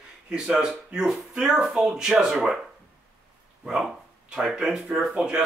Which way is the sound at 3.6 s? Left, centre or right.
Centre.